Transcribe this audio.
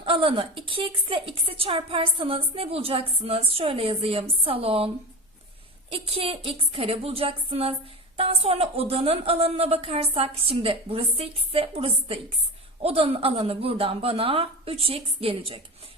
Alanı 2x ile x'i çarparsanız ne bulacaksınız? Şöyle yazayım. Salon 2x kare bulacaksınız. Daha sonra odanın alanına bakarsak şimdi burası x ise burası da x. Odanın alanı buradan bana 3x gelecek.